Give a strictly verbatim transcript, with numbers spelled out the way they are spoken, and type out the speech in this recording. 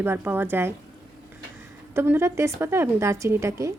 পাওয়া যায়। তো বন্ধুরা, তেজপাতা এবং দারচিনিটাকে